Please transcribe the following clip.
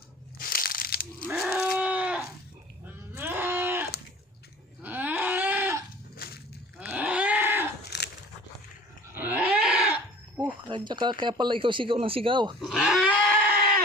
Oh, radya ka, kaya pala ikaw sigaw ng sigaw.